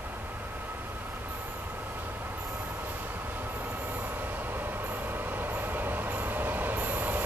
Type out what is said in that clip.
(no speech)